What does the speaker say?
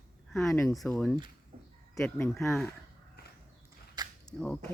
510715 โอเค